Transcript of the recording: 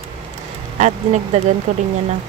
At dinagdagan ko rin yan ng